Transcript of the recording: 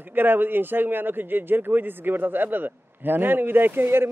Garaabad in sheeg miyaan oo jeelka weydiisa gabartaas ardada. Kaan widaay ka yar.